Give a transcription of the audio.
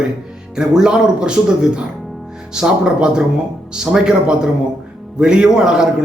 எனக்கு உள்ளான ஒரு பரிசுத்தத்தை தாரும். சாப்பிட்ற பாத்திரமோ சமைக்கிற பாத்திரமோ வெளியவும் அழகாக இருக்கணும்.